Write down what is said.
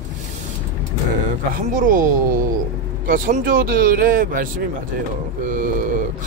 그러니까 함부로, 그러니까 선조들의 말씀이 맞아요.